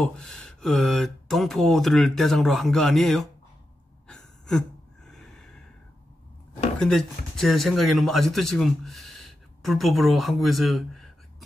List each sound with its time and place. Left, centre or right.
0.0 s speech: centre
4.1 s gasp: centre
6.8 s speech: centre